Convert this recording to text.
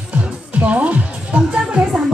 또 뽕짝을 해서 한번.